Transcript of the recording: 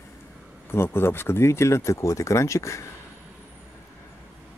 Кнопка запуска двигателя, такой вот экранчик.